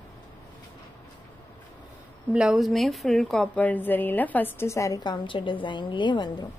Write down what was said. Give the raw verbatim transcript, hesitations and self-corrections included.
ப்ளவுஸுமே full copper ஜரியில் first sari காமிச்ச டிசைன்லேயே வந்துடும்.